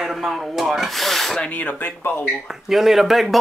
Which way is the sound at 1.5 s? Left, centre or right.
Left.